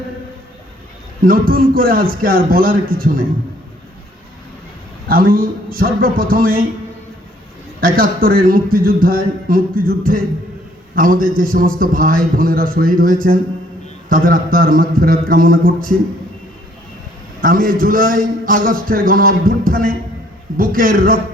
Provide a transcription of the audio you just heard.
নতুন করে আজকে আর বলার কিছু নেই। আমি সর্বপ্রথমে ৭১-এর মুক্তিযুদ্ধে আমাদের যে সমস্ত ভাই বোনেরা শহীদ হয়েছেন তাদের আত্মার মাগফিরাত কামনা করছি। আমি এই জুলাই আগস্টের গণ অভ্যুত্থানে বুকের রক্ত।